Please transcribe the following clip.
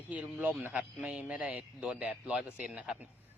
ที่ร่มๆนะครับ ไม่ได้โดนแดด100%นะครับ